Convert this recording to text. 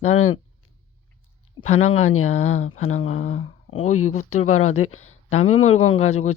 나는 반항아냐, 반항아. 이것들 봐라. 남의 물건 가지고.